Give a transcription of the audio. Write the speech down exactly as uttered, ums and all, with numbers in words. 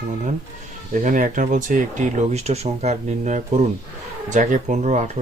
সমাধান। এখানে একটা বলছে, একটি লঘিষ্ঠ সংখ্যা নির্ণয় করুন যাকে পনেরো আঠারো।